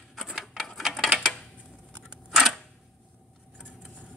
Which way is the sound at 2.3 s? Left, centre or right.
Centre.